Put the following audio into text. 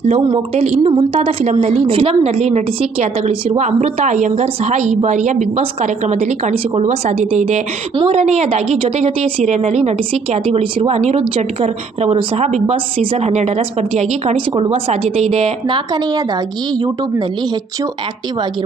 Love mocktail ಇನ್ನು ಮುಂತಾದ ಫಿಲಂನಲ್ಲಿ ನಟಿಸಿ ಖ್ಯಾತಿಗಳಿಸಿರುವ ಅಮೃತ ಅಯ್ಯಂಗಾರ್ ಸಹ ಈ ಬಾರಿಯ ಬಿಗ್ ಬಾಸ್ ಕಾರ್ಯಕ್ರಮದಲ್ಲಿ ಕಾಣಿಸಿಕೊಳ್ಳುವ ಸಾಧ್ಯತೆ ಇದೆ. ಮೂರನೆಯದಾಗಿ ಜೊತೆ ಜೊತೆಯ ಸೀರಿಯಲ್ನಲ್ಲಿ ನಟಿಸಿ ಖ್ಯಾತಿಗಳಿಸಿರುವ ಅನಿರುದ್ಧ್ ಜಟ್ಕರ್ ರವರು ಸಹ big boss season 12ರ ಸ್ಪರ್ಧಿಯಾಗಿ ಕಾಣಿಸಿಕೊಳ್ಳುವ ಸಾಧ್ಯತೆ ಇದೆ. ನಾಲ್ಕನೆಯದಾಗಿ ಯೂಟ್ಯೂಬ್ನಲ್ಲಿ ಹೆಚ್ಚು ಆಕ್ಟಿವ್ ಆಗಿರುವ.